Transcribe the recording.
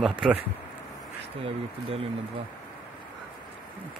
Napravi. Što ja bih ga podelio na dva.